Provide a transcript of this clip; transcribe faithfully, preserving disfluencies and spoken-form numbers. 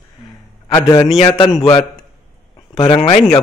Ada niatan buat barang lain nggak?